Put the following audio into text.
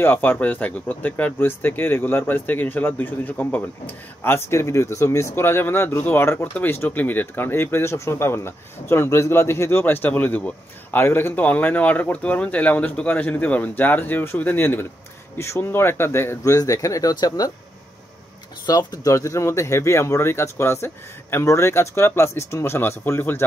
Offer price থাকবে। প্রত্যেকটা dress থেকে রেগুলার প্রাইস থেকে ইনশাল্লাহ 200-300 কম পাবেন আজকের ভিডিওতে। সো মিস করা যাবে না, দ্রুত অর্ডার করতে হবে, স্টক লিমিটেড, কারণ এই প্রাইসে সবসময় পাবেন না। চলুন ড্রেসগুলো দেখিয়ে দেবো, প্রাইসটা বলে দিব। আর এগুলো কিন্তু অনলাইনে অর্ডার করতে পারবেন, চাইলে আমাদের দোকানে এসে নিতে পারবেন, যার যে সুবিধা নিয়ে নেবেন। কি সুন্দর একটা ড্রেস দেখেন, এটা হচ্ছে আপনার সফট জর্জেটের মধ্যে হেভি এমব্রয়ডারি কাজ করা আছে, এমব্রয়ডারি কাজ করা প্লাস স্টোন বসানো আছে, ফুললি ফুল।